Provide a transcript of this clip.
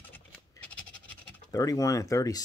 31 and 36.